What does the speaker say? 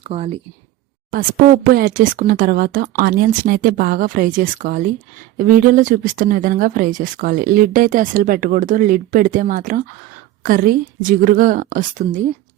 పసుపు ఉప్పు యాడ్ చేసుకున్న తర్వాత ఆనియన్స్ని అయితే బాగా ఫ్రై చేసుకోవాలి. వీడియోలో చూపిస్తున్న విధంగా ఫ్రై చేసుకోవాలి. లిడ్ అయితే అసలు పెట్టకూడదు. లిడ్ పెడితే మాత్రం కర్రీ జిగురుగా వస్తుంది.